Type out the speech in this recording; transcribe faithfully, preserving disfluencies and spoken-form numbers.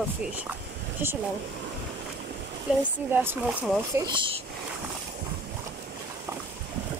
Fish. Fisherman. Let me see that small, small fish.